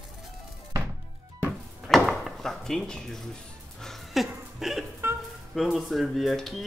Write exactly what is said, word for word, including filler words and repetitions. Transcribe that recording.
Ai, tá quente, Jesus. Vamos servir aqui.